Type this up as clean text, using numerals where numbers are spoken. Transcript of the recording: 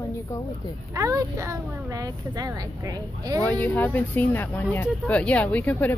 When you go with it. I like the other one better because I like gray. Well, you haven't seen that one yet. But yeah, we can put it.